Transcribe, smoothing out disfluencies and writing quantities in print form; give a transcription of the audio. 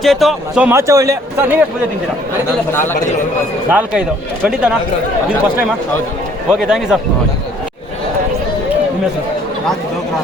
Chethu. So ಮಾಚವಳ್ಳಿ sir, ನೀವು ಎಷ್ಟು ಮುದ್ದೆ ತಿಂತೀರಾ? ನಾಲ್ಕೈದು. ಖಂಡಿತನಾ? ಇದು ಫಸ್ಟ್ ಟೈಮಾ? ಹೌದು. Okay, thank you sir. ನಿಮ್ಮ ಹೆಸರು?